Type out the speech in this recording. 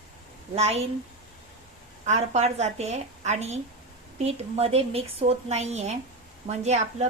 Line आरपार जाते आणि पीठ मध्ये मिक्स होत नाहीये, म्हणजे आपलं.